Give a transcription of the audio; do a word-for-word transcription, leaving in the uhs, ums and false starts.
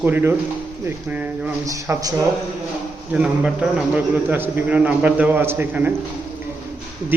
Corridor. এখানে যেমন আমি সাতশো যে নাম্বারটা, নাম্বারগুলোতে আছে, বিভিন্ন নাম্বার দেওয়া আছে এখানে।